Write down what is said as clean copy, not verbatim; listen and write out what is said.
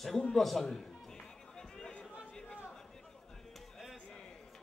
Segundo asalto.